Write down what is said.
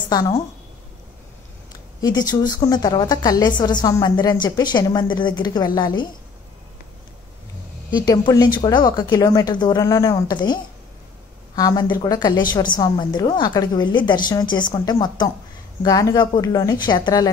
దేవస్థానం. ఇది చూసుకున్న తర్వాత కల్లేశ్వర స్వామి మందిర్ అని చెప్పి శని మందిర్ దగ్గరికి వెళ్ళాలి. ఈ టెంపుల్ నుంచి కూడా 1 కిలోమీటర్ దూరంలోనే ఉంటుంది ఆ మందిర్ కూడా, కల్లేశ్వర స్వామి మందిరు. అక్కడికి వెళ్ళి దర్శనం చేసుకుంటే మొత్తం గానుగాపూర్లోని క్షేత్రాలు.